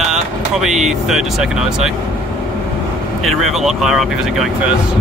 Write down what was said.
Probably third to second, I would say. It'd rev a lot higher up if it's going first.